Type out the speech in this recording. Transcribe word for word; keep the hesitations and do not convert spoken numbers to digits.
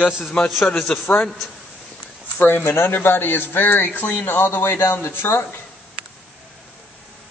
Just as much tread as the front. Frame and underbody is very clean all the way down the truck.